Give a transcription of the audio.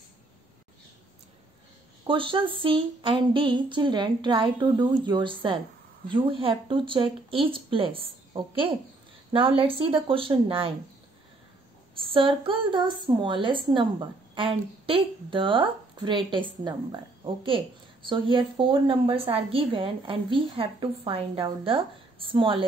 Question C and D, children, try to do yourself. You have to check each place. Okay. Now let's see the question 9. Circle the smallest number and take the greatest number. Okay. So here 4 numbers are given and we have to find out the smallest.